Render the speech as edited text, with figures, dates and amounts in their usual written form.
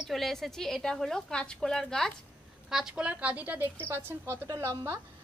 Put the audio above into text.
চলে এসেছি। এটা হলো কাঁচকলার গাছ। কাঁচকলার কাঁদিটা দেখতে পাচ্ছেন কতটা লম্বা।